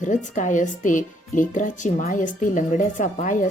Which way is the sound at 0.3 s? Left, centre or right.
Left.